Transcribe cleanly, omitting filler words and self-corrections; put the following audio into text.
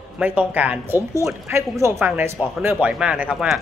ไม่ต้องการ ผมพูดให้คุณผู้ชมฟังใน Sport Corner บ่อยมากนะครับว่า